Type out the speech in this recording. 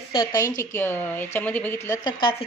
ताईंचे याच्यामध्ये बघितलं तर काच.